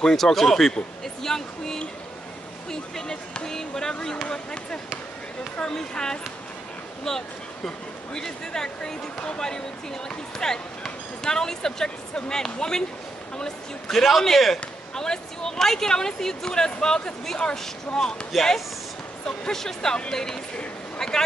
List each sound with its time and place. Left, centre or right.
0.0 s speech: centre
1.0 s a sound: centre
5.6 s speech: centre
13.9 s speech: centre
19.2 s speech: centre
21.0 s boat: centre